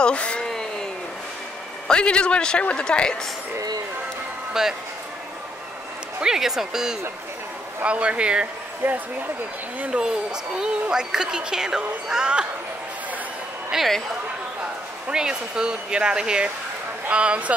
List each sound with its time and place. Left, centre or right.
0.0 s a sound: left
0.5 s a sound: centre
1.9 s a man's voice: centre
4.6 s a woman's voice: centre
6.2 s a woman's voice: centre
7.8 s speech: right
8.8 s speech: right
10.0 s a woman's voice: centre
13.7 s a woman's voice: centre
15.0 s a woman's voice: centre